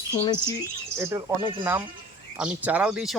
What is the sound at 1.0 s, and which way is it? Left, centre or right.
Speech, centre.